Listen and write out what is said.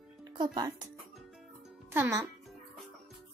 Kopart. Tamam.